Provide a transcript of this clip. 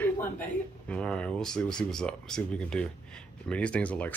One, babe. All right, we'll see. We'll see what's up. See what we can do. I mean, these things are like